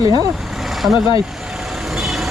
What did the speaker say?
হ্যাঁ, আমরা যাই।